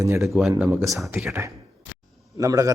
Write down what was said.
തിരഞ്ഞെടുക്കുവാൻ നമുക്ക് സാധിക്കട്ടെ. നമ്മുടെ.